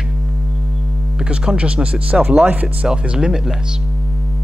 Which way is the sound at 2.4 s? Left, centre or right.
Right.